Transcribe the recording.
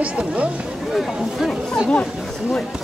すごいすごい。